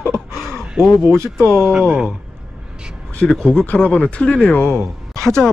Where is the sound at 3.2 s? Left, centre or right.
Centre.